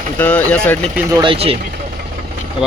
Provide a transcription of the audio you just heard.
इथं या साईडने पिन जोडायची.